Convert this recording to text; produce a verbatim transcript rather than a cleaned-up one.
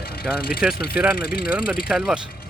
Yani vites mi fren mi bilmiyorum da bir tel var.